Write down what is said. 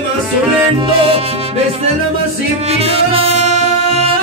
Más lento, este drama sin final.